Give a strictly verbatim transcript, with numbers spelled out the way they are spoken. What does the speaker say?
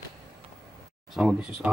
So this is